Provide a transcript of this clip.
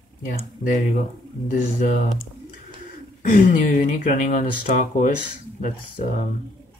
Yeah, there you go. This is the new Yunique running on the stock OS. That's